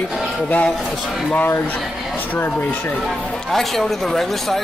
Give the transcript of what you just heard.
Without a large strawberry shake. I actually ordered the regular size.